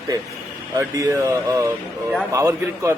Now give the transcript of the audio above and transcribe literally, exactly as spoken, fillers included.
Power grid.